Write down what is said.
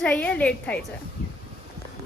જઈએ, લેટ થાય છે.